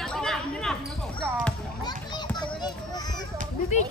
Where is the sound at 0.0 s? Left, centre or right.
Centre.